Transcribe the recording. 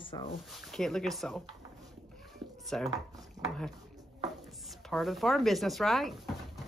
Soul. Can't look at soul. So we'll have, it's part of the farm business, right?